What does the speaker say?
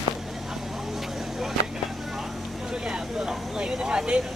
Yeah, but like.